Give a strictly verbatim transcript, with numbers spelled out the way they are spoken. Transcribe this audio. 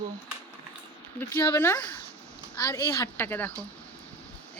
বিক্রি হবে না। আর এই হাটটাকে দেখো।